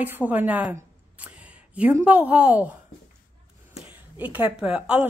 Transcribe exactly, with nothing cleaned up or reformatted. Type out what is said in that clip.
Voor een uh, Jumbo haul. Ik heb uh, alles.